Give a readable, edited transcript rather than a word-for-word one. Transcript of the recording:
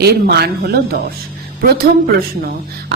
এর মান হলো 10। প্রথম প্রশ্ন,